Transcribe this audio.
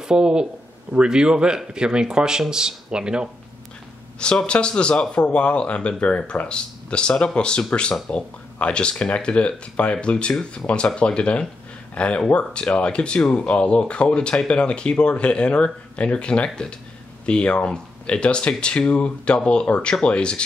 Full review of it. If you have any questions, let me know. So I've tested this out for a while and I've been very impressed. The setup was super simple. I just connected it via Bluetooth once I plugged it in, and it worked. It gives you a little code to type in on the keyboard, hit enter, and you're connected. It does take two double or triple A's,